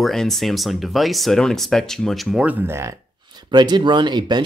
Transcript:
End Samsung device, so I don't expect too much more than that. But I did run a